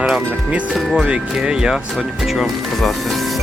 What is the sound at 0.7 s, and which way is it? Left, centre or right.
Speech, centre.